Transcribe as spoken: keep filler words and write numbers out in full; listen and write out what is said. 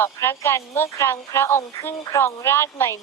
พระกรรณเมื่อครั้งพระองค์ขึ้นครองราชย์ให